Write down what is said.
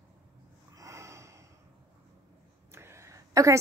Okay,